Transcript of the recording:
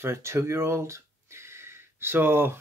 For a 2-year-old. So